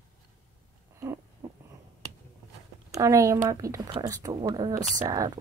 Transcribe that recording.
I know you might be depressed or whatever, sad.